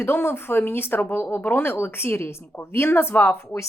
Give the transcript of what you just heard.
Повідомив міністр оборони Олексій Резніков. Він назвав ось.